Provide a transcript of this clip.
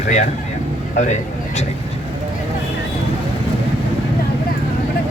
അവരെ ക്ഷണിക്കുന്നു.